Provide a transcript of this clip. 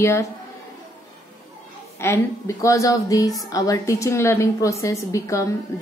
And because of this, our teaching learning process become.